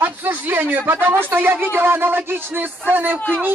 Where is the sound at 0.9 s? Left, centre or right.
Right.